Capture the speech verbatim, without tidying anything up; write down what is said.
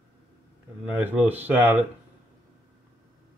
Got a nice little salad.